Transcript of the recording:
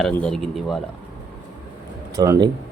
జరిగింది ఇవాళ. చూడండి.